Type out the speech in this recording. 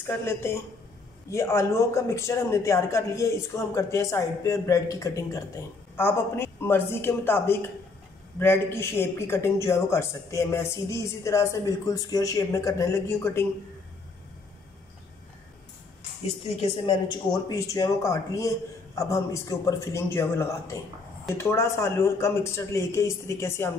कर लेते हैं। ये आलूओं का मिक्सचर हमने तैयार कर लिया है, इसको हम करते हैं साइड पे और ब्रेड की कटिंग करते हैं। आप अपनी मर्ज़ी के मुताबिक ब्रेड की शेप की कटिंग जो है वो कर सकते हैं। मैं सीधी इसी तरह से बिल्कुल स्क्वायर शेप में करने लगी हूँ कटिंग। इस तरीके से मैंने चकोर पीस जो है वो काट लिए हैं। अब हम इसके ऊपर फिलिंग जो है वो लगाते हैं। ये थोड़ा सा आलू का मिक्सचर लेके इस तरीके से हम।